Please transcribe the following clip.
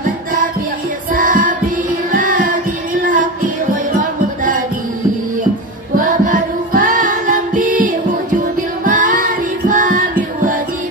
Tabi sabila dinil haqqi ghairal mubtadi wa ba'du fa'lam bi wujubil ma'rifah min.